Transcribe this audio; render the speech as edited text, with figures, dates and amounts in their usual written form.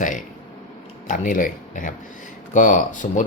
ส่ ตามนี้เลยนะครับ ก็สมมติ